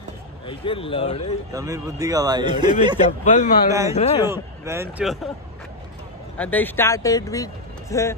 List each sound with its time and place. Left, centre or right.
0.5 s speech: centre
1.5 s speech: centre
3.0 s speech: left
4.2 s speech: centre
6.3 s speech: centre